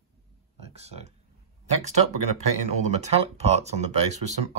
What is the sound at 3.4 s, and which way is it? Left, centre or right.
Speech, centre.